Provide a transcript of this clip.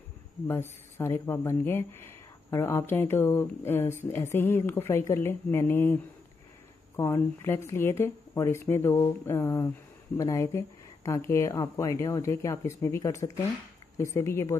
बस सारे कबाब बन गए हैं। और आप चाहें तो ऐसे ही इनको फ्राई कर लें। मैंने कॉर्नफ्लेक्स लिए थे और इसमें दो बनाए थे ताकि आपको आइडिया हो जाए कि आप इसमें भी कर सकते हैं। इससे भी ये बहुत।